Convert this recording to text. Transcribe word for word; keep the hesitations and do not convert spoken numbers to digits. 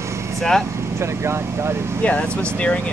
Is that? I'm trying to guide, guide it. Yeah, that's what steering is.